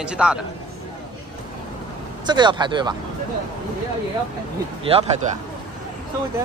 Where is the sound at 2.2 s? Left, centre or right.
Centre.